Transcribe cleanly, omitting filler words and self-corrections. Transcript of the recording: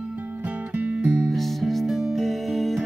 This is the day.